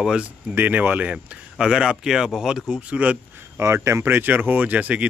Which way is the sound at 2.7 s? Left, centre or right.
Right.